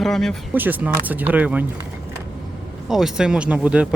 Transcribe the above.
Грамів по 16 гривень. А ось цей можна буде.